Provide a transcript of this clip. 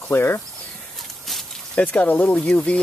Clear. It's got a little UV